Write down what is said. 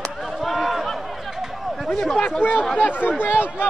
Bring it back, Will! Press it, Will!